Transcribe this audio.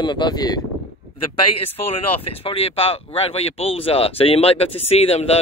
Them above you. The bait has fallen off. It's probably about round where your balls are. So you might be able to see them.